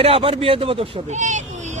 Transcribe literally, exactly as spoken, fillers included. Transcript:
আবার বিয়ে দেবো তোর সাথে। তুই।